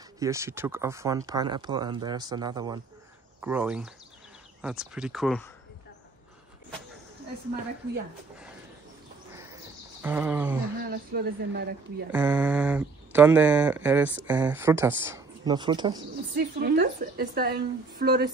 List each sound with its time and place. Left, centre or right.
0.2 s speech: centre
10.0 s speech: centre
10.8 s a woman's voice: right
12.1 s speech: centre
16.3 s a woman's voice: right